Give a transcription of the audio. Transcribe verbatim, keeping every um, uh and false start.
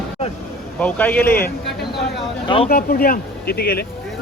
भाऊ, काय गेले? चनकापूर डॅम. किती गेले?